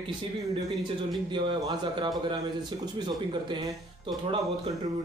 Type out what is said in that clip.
किसी भी वीडियो के नीचे जो लिंक दिया हुआ है वहां जाकर आप अगर अमेजन से कुछ भी शॉपिंग करते हैं तो थोड़ा बहुत कंट्रीब्यूट।